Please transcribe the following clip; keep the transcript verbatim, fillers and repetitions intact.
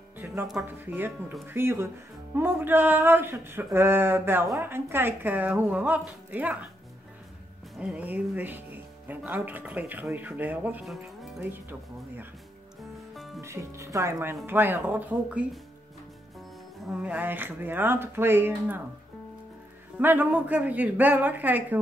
Het is nog kwart voor vier, ik moet om vier uur. Moet ik de huisarts uh, bellen en kijken hoe en wat. Ja. En je wist, ik ben uitgekleed geweest voor de helft, dat weet je toch wel weer. Dan zit, sta je maar in een klein rothoekje. Om je eigen weer aan te kleden, nou. Maar dan moet ik eventjes bellen, kijken.